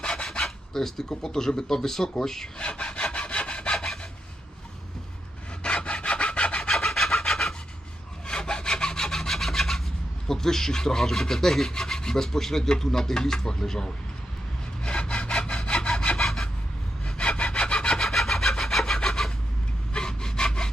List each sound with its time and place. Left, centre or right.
0.0 s rub: centre
2.6 s sawing: left
5.6 s sawing: left
6.6 s rub: centre
8.3 s sawing: left; by 9.8 s centre
10.2 s rub: centre
14.8 s sawing: left
16.2 s rub: centre
17.2 s sawing: left